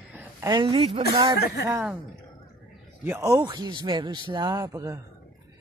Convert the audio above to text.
En liet me maar begaan. Je oogjes werden slaperig.